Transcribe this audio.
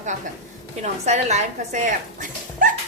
ค่ะพี่น้องใส่หลายๆมันก็แซ่บ